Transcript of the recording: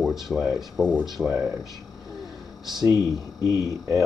//CEL.